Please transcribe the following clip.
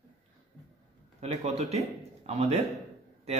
তাহলে কতটি? আমাদের।